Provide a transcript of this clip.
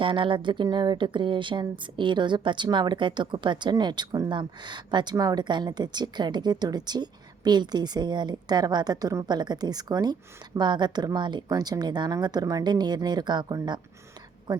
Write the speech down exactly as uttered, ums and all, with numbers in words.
Channel Advik innovative creations. ఈరోజు పచ్చి మామిడికాయ తొక్కు పచ్చడి నేర్చుకుందాం. పచ్చి మామిడికాయలను తెచ్చి కడిగి తుడిచి పీల్ తీసేయాలి. తర్వాత తురుము పలక తీసుకొని బాగా తురమాలి. కొంచెం నిదానంగా తురమండి, నీరు నీరు కాకుండా. కొంచెం.